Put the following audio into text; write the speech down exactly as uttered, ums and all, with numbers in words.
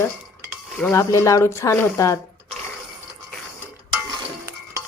मग आपले लाडू छान होतात.